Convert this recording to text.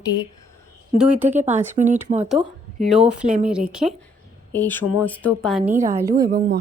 2 থেকে 5 মিনিট মতো লো ফ্লেমে রেখে এই সমস্ত পনির, আলু এবং